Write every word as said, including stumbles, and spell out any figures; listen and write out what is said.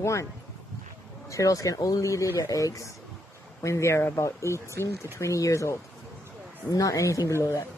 One, turtles can only lay their eggs when they are about eighteen to twenty years old. Not anything below that.